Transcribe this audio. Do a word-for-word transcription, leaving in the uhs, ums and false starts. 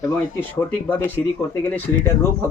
এবং একটি সঠিকভাবে সিঁড়ি করতে গেলে সিঁড়িটার রূপ হবে।